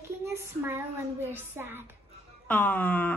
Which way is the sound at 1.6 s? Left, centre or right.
Centre.